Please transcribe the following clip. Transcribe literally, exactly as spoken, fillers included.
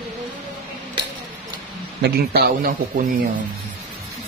Naging tao ng kuko niya.